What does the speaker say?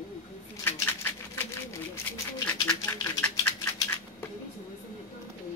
護區之後，仲會流入四周圍嘅低地，有啲仲會滲入當地。